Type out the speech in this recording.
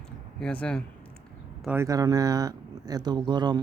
ঠিক আছে? তো ওই কারণে এত গরম।